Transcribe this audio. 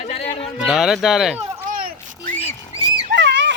ધારે ધારે.